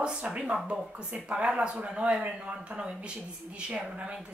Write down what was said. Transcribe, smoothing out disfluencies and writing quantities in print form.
Vostra prima box e pagarla solo 9,99 € invece di 16 euro, ovviamente.